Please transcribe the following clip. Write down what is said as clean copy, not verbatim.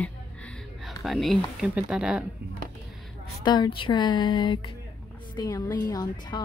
Funny. You can put that up. Star Trek. Stan Lee on top.